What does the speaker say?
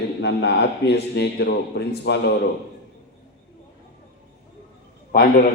ನನ್ನ ಆತ್ಮೀಯ ಸ್ನೇಹಿತರು ಪ್ರಿನ್ಸಿಪಾಲ್ ಅವರು ಪಾಂಡುರಂಗ.